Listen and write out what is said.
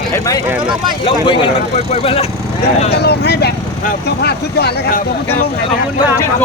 เห็นไหม เราคุยกันมันคุยมาแล้ว เดี๋ยวผมจะลงให้แบบเจ้าภาพสุดยอดเลยครับเดี๋ยวผมจะลงให้ ขอบคุณครับชื่นชม